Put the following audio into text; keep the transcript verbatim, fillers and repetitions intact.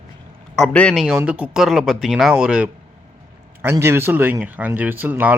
அப்படியே நீங்கள் வந்து குக்கரில் பார்த்தீங்கன்னா ஒரு அஞ்சு விசில் வைங்க. அஞ்சு விசில், நாலு.